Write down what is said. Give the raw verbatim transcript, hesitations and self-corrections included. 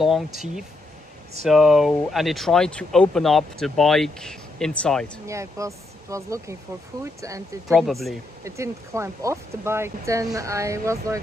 Long teeth. So, and it tried to open up the bike inside. Yeah, it was, it was looking for food and it Probably. Didn't, it didn't climb off the bike. Then I was like,